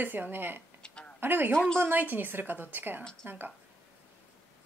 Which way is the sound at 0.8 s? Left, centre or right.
Centre.